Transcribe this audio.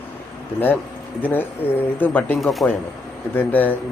പിന്നെ ഇത് ബഡ്ഡിങ് കൊക്കോയാണ്. ഇതിന്റെ.